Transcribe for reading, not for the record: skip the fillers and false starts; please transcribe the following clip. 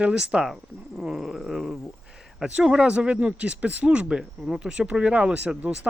Листа. А цього разу, видно, ті спецслужби, воно то все провіралося до останнього.